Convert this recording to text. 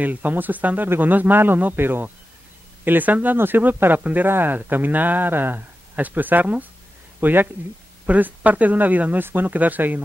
El famoso estándar, digo, no es malo, ¿no? Pero el estándar nos sirve para aprender a caminar, a expresarnos, pues ya, pero es parte de una vida, no es bueno quedarse ahí, ¿no?